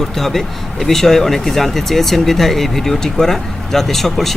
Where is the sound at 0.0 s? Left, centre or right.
Centre.